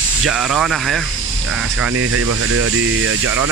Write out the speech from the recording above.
Ji'ranah ya. Sekarang ni saya berada di Ji'ranah.